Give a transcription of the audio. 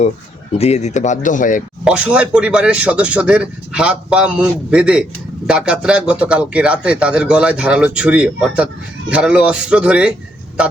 দিয়ে দিতে বাধ্য হয়। অসহায় পরিবারের সদস্যদের হাত পা মুখ বেঁধে ডাকাতরা গতকালকে রাতে তাদের গলায় ধারালো ছুরি অর্থাৎ ধারালো অস্ত্র ধরে।